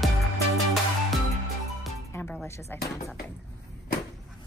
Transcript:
Amberlicious, I found something.